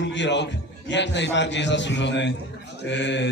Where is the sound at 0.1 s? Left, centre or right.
Left.